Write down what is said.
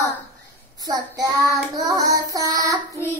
सत्याग्रह सात्विक.